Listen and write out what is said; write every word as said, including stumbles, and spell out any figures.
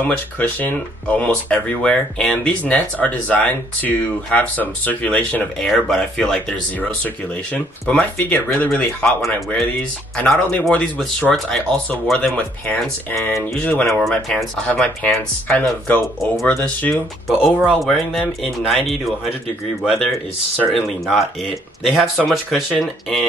Much cushion almost everywhere, and these nets are designed to have some circulation of air, but I feel like there's zero circulation. But my feet get really, really hot when I wear these. I not only wore these with shorts, I also wore them with pants, and usually when I wear my pants, I'll have my pants kind of go over the shoe. But overall, wearing them in ninety to a hundred degree weather is certainly not it. They have so much cushion, and